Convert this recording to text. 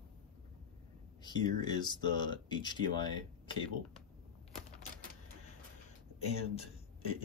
Here is the HDMI cable, and it